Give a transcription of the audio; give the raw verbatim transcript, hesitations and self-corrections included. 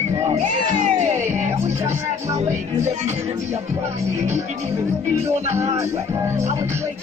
Hey, I wish I had my way, 'cause every day would be a Friday. You can even speed on the highway. I would play.